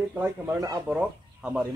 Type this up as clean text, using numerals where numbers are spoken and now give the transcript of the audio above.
Kwlai kha mane a borok hamari.